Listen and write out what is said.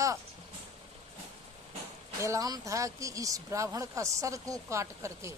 ऐलान था कि इस ब्राह्मण का सर को काट करके।